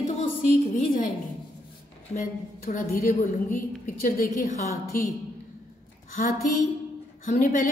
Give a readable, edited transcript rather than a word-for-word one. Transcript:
तो वो सीख भी जाएंगे। मैं थोड़ा धीरे बोलूँगी। पिक्चर देखिए, हाथी। हाथी हमने पहले।